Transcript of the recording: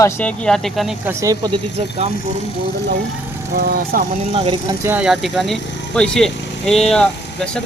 अशी आहे की या ठिकाणी कशाही पद्धतीचं काम करून बोर्ड लावून सामान्य नागरिकांच्या या ठिकाणी पैसे हे घशात.